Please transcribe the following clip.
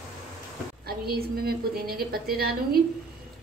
अब ये इसमें मैं पुदीने के पत्ते डालूंगी।